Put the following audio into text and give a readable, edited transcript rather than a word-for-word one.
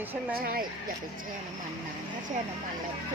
ใช่ไหม ใช่ อย่าไปแช่น้ำมันนานถ้าแช่น้ำมันแล้ว